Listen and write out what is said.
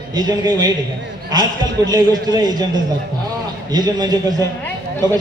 Agent काही वाईट आहे का? आजकाल कुठल्याही गोष्टीला एजंटच लागतो. एजंट म्हणजे कसं? बाबा.